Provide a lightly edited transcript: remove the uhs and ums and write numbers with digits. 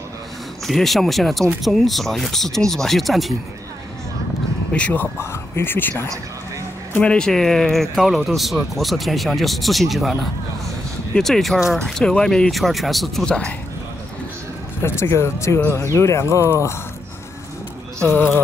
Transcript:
有些项目现在终止了，也不是终止吧，就暂停，没修好，没有修起来。这边那些高楼都是国色天香，就是智行集团的。因为这一圈儿，这外面一圈儿全是住宅。这个有两个。